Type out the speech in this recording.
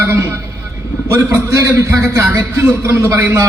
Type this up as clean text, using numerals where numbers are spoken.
ഒരു പ്രത്യേക വിഭാഗത്തെ അകറ്റി നിർത്തണമെന്ന് പറയുന്ന.